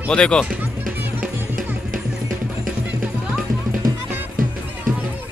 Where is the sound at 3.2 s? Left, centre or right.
Centre.